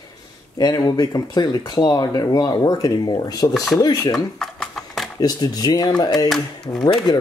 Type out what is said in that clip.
and it will be completely clogged and it will not work anymore. So the solution is to jam a regular